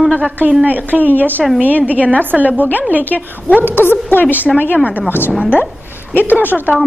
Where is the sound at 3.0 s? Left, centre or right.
Left.